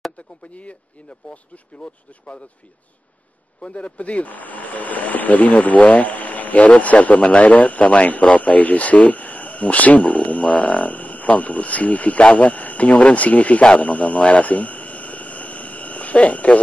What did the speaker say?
Da companhia e na posse dos pilotos da esquadra de Fiat. Quando era pedido. A Dina de Boé era, de certa maneira, também para o PAIGC, um símbolo, pronto, significava, tinha um grande significado, não era assim? Sim, quer